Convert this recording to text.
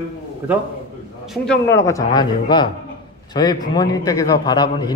그죠? 충정로라고 정한 이유가 저희 부모님 댁에서 바라보는.